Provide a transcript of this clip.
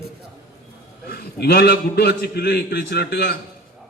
ఇవాళ గుడ్డు వచ్చి పిల్లని ఇక్కిరించినట్టుగా.